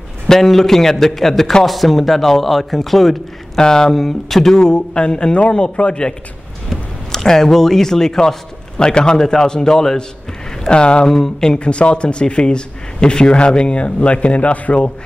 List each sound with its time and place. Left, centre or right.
0.3 s speech: centre
3.5 s speech: centre
3.9 s a man's voice: centre; by 6.1 s left
6.7 s a man's voice: centre
11.6 s a man's voice: left